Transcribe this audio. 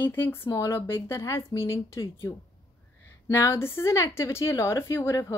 Anything small or big that has meaning to you. Now, this is an activity a lot of you would have heard.